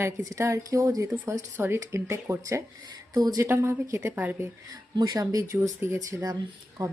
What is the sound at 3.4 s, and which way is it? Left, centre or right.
Speech, right.